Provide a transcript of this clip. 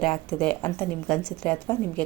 ಆಗ್ತಿದೆ ಅಂತ ನಿಮ್ಗೆ ಅನ್ಸಿದ್ರೆ ಅಥವಾ ನಿಮಗೆ.